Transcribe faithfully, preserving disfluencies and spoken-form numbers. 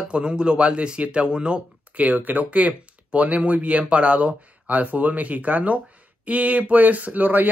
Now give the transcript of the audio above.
Con un global de siete a uno que creo que pone muy bien parado al fútbol mexicano. Y pues los Rayados.